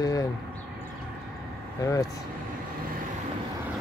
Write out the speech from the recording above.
Evet.